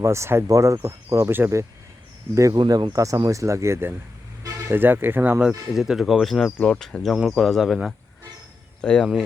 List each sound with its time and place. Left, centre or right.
0.0 s speech: right
2.3 s speech: right
2.6 s speech: right
5.5 s speech: centre
8.8 s speech: centre